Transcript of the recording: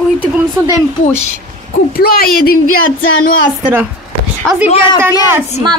Uite cum suntem puși. Cu ploaie din viața noastră. Asta e viața noastră.